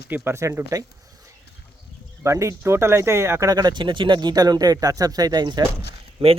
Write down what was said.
50% ఉంటాయి. బండి టోటల్ అయితే అక్కడక్కడ చిన్న చిన్న గీతలు ఉంటాయి, టచ్అప్స్ అయితే అయింది సార్. మేజర్.